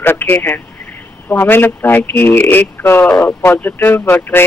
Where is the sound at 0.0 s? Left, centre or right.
Left.